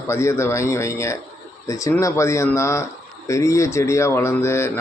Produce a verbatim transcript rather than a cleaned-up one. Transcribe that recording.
பதியத்தை வாங்கி வைங்க. இந்த சின்ன பதியம்தான் பெரிய செடியாக வளர்ந்து.